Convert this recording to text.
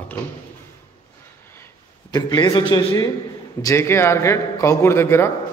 Bathroom. దీని place వచ్చేసి JK orchid Kaukur దగ్గర.